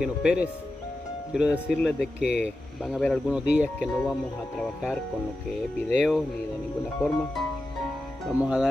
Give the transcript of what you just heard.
Pérez. Quiero decirles de que van a haber algunos días que no vamos a trabajar con lo que es video ni de ninguna forma. Vamos a dar